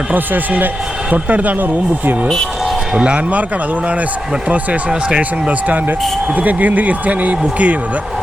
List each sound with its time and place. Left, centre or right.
0.1 s speech: right
2.9 s speech: centre
4.4 s speech: right
6.3 s speech: right